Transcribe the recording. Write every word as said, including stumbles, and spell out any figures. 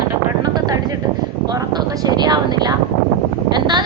കണ്ണൊക്കെ തടിച്ചിട്ട് ഉറക്കമൊക്കെ ശരിയാവുന്നില്ല. എന്താ?